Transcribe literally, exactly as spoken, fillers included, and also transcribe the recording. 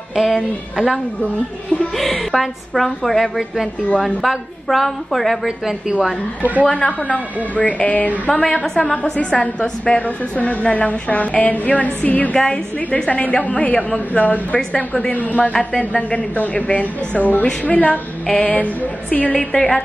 And, alang dumi. Pants from Forever twenty-one. Bag from Forever twenty-one. Kukuha na ako ng Uber and mamaya kasama ko si Santos pero susunod na lang siya. And yun, see you guys later. Sana hindi ako mahiya mag-vlog. First time ko din mag-attend ng ganitong event. So, wish me luck and see you later at